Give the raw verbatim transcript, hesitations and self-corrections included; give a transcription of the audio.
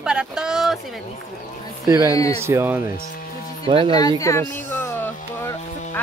Para todos y bendiciones. Y bendiciones. Bueno, allí que nos... Amigos, por